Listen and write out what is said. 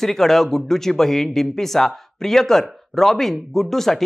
दुसरीकडं गुड्डूची बहीण डिम्पीचा प्रियकर रॉबिन गुड्डूसाठी.